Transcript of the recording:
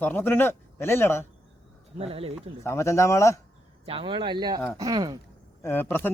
സ്വർണത്തിന് വിലയില്ലടാ. സാമച്ചൻ ചാമള. ചാമള അല്ല. പ്രസന്റ്.